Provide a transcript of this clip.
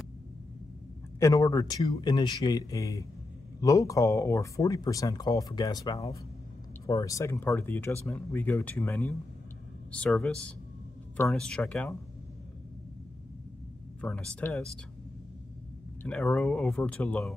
In order to initiate a low call or 40% call for gas valve, for our second part of the adjustment, we go to Menu, Service, Furnace Checkout, Furnace Test, and arrow over to low.